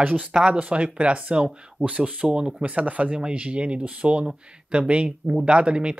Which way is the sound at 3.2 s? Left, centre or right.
Right.